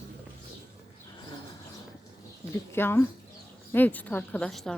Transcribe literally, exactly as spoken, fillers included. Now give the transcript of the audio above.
Dükkan mevcut arkadaşlar.